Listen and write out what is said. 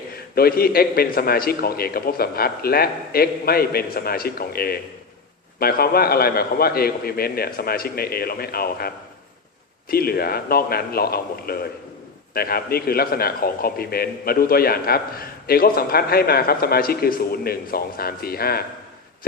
โดยที่ x เป็นสมาชิกของเอกภพสัมพัทธ์และ x ไม่เป็นสมาชิกของ A หมายความว่าอะไร หมายความว่า A complement เนี่ยสมาชิกใน A เราไม่เอาครับ ที่เหลือนอกนั้นเราเอาหมดเลย นะครับ นี่คือลักษณะของ complement มาดูตัวอย่างครับ เอกภพสัมพัทธ์ให้มาครับสมาชิกคือ 0 1 2 3 4 5